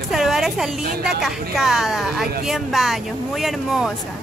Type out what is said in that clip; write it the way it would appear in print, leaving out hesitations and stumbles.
Observar esa linda cascada aquí en Baños, muy hermosa.